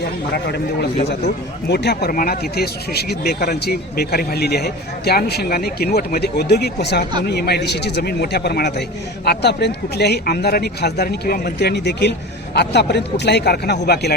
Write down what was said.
आणि मराठवाड्यामध्ये ओळखला जातो. मोठ्या प्रमाणात इथे सुशिक्षित बेकारांची बेकारी वाढलेली आहे. त्या अनुषंगाने किनवटमध्ये औद्योगिक वसाहत म्हणून MIDCची जमीन मोठ्या प्रमाणात आहे. आतापर्यंत कुठल्याही आमदारांनी, खासदारांनी किंवा मंत्र्यांनी देखील आतापर्यंत कुठलाही कारखाना उभा केला.